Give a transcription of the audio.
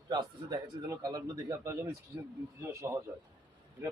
একটু আস্তে আস্তে দেখাচ্ছি যেন কালারগুলো দেখে আপনার জন্য স্ক্রিন নিতে যেন সহজ হয়। এটা।